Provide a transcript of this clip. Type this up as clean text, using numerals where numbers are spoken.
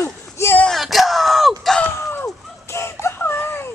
Yeah, go! Go! Keep going!